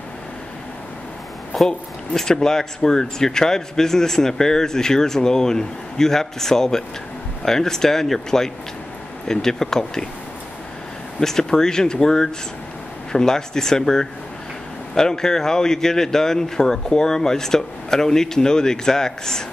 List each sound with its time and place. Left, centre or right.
1.7 s speech: centre
11.1 s speech: centre